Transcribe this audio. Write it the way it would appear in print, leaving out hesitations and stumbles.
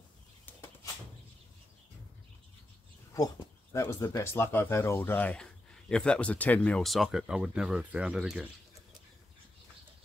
Whoa, that was the best luck I've had all day. If that was a 10 mil socket, I would never have found it again.